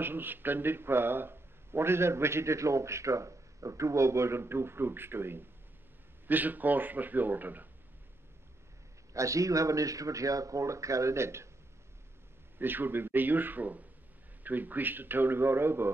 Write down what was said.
And splendid choir, what is that wretched little orchestra of two oboes and two flutes doing? This, of course, must be altered. I see you have an instrument here called a clarinet. This will be very useful to increase the tone of your oboe.